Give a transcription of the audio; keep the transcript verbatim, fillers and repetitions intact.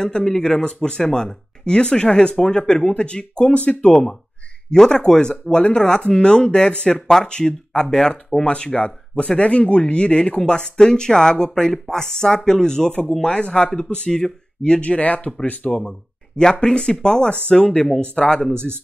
Miligramas por semana. E isso já responde à pergunta de como se toma. E outra coisa, o alendronato não deve ser partido, aberto ou mastigado. Você deve engolir ele com bastante água para ele passar pelo esôfago o mais rápido possível e ir direto para o estômago. E a principal ação demonstrada nos estudos